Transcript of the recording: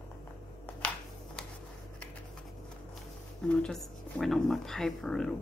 And I just went on my paper a little